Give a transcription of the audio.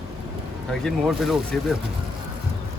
ถ้ากินหมูเป็นโรค10เด้อ